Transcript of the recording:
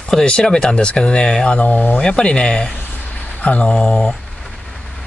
ことで調べたんですけどね、やっぱりね、